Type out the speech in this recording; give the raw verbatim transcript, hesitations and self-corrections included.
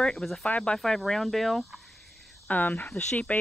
It was a five by five round bale. Um, the sheep ate.